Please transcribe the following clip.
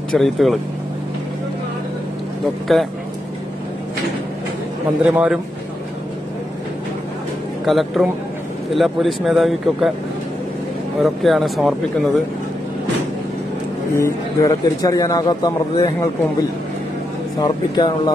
റീത്തുകൾ ഇതൊക്കെ മന്ത്രിമാരും കലക്ടറും ജില്ലാ പോലീസ് മേധാവിക്കൊക്കെ അവരൊക്കെയാണ് സമർപ്പിക്കുന്നത്. ഈ ഇതുവരെ തിരിച്ചറിയാനാകാത്ത മൃതദേഹങ്ങൾക്ക് മുമ്പിൽ സമർപ്പിക്കാനുള്ള.